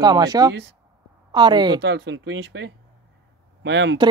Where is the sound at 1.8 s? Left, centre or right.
Right.